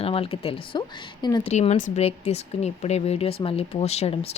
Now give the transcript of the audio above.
వాళ్ళకి తెలుసు. నేను 3 మంత్స్ బ్రేక్ తీసుకుని ఇప్పుడే వీడియోస్ మళ్ళీ పోస్ట్ చేయడం.